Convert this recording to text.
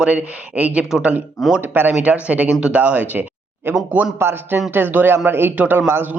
এই যে টোটাল মোট প্যারামিটার সেটা কিন্তু দেওয়া হয়েছে এবং কোন পার্সেন্টেজ ধরে আপনার এই টোটাল মার্কসগুলো।